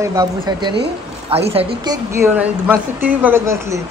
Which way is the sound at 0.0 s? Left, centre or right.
Centre.